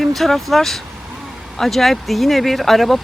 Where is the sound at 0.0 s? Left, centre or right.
Centre.